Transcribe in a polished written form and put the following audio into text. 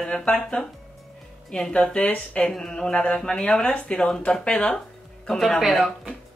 En el parto, y entonces en una de las maniobras tiró un torpedo con mi nombre.